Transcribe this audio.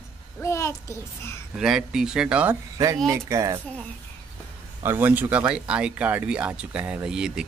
Red T shirt और red नेकर। और वंशु का भाई I card भी आ चुका है भाई, ये देख।